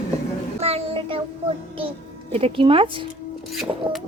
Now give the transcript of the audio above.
এটা কি মাছ?